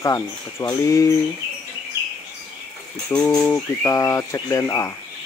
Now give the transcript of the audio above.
Kecuali itu kita cek DNA.